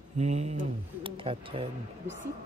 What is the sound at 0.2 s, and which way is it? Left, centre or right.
Speech, right.